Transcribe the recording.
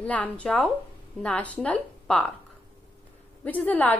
Lamjao National Park, which is the